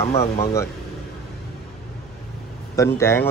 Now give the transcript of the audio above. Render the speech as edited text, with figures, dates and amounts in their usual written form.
Cảm ơn mọi người. Tình trạng.